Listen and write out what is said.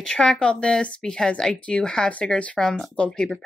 Track all this because I do have stickers from Gold Paper.